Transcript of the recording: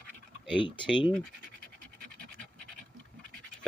18.